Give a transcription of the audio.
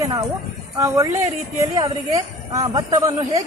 ನಾವು ಒಳ್ಳೆಯ ರೀತಿಯಲ್ಲಿ ಅವರಿಗೆ ಭತ್ತವನ್ನು ಹೇಗೆ.